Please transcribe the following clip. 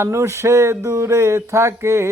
মানুষে দূরে থাকে।